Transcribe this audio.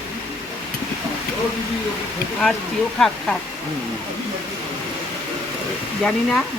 আসছি, ও খাক খাক, জানি না।